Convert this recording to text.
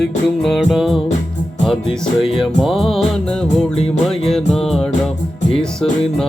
இருக்கும் நாடாம், அதிசயமான ஒளிமய நாடாம் இயேசுவின்.